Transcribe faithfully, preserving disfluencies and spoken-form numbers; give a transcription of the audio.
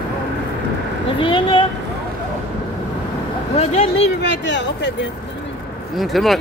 Is he in there? Well, just leave it right there. Okay, then. Mm, come on.